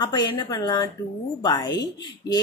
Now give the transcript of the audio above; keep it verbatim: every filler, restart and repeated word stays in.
அப்ப என்ன பண்ணலாம்? Two by.